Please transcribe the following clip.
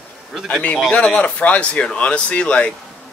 Really good I mean, we got a lot of frogs here, and honestly, like,